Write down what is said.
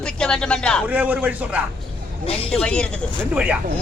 தப்பிக்க வேண்டும் என்றால் ஒரே ஒரு வழி சொல்றா. ரெண்டு வழி இருக்குது. ரெண்டு வழியா?